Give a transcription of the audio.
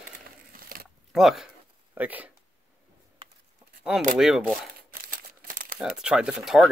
Look, like, unbelievable. Yeah, let's try a different target.